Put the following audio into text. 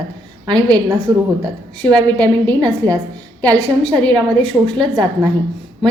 आणि वेदना सुरू होतात. शिवाय व्हिटॅमिन डी नसल्यास कॅल्शियम शरीरामध्ये शोषलंच जात नाही.